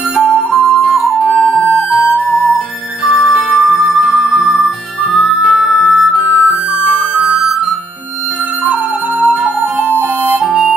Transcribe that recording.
(no speech)